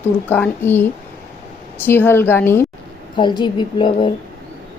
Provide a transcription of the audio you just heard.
তুরকান ই চিহলগানি। খলজি বিপ্লবের।